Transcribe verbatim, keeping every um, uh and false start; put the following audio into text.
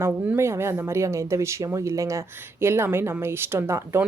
ஆனால் உண்மையாகவே அந்த மாதிரி அங்கே எந்த விஷயமும் இல்லைங்க. எல்லாமே நம்ம இஷ்டம் தான்.